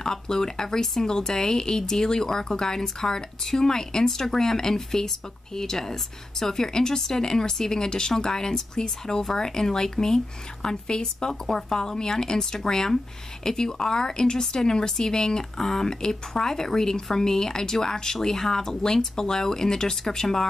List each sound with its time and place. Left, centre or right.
0.0 s speech: left